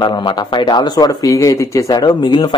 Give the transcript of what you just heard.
ఉండాలన్నమాట. $5 వాడు ఫ్రీగా అయితే ఇచ్చేసాడు. మిగిలిన